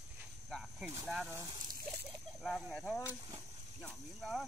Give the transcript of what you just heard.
Cả khỉ la rồi. Làm vậy thôi. Nhỏ miếng đó.